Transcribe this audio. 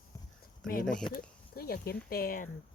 แม่ มีแต่เห็ด คืออยากเห็นแต่